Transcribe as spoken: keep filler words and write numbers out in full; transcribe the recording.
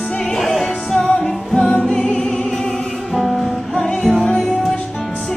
See, they saw it coming. I only wish.